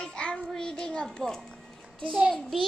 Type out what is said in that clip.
I'm reading a book. This is B.